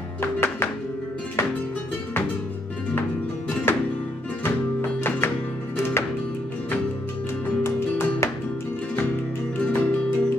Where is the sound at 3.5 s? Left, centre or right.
Left.